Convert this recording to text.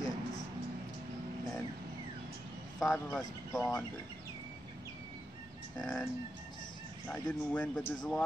And five of us bonded. And I didn't win, but there's a lot.